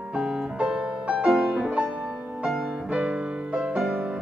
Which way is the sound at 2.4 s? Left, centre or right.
Centre.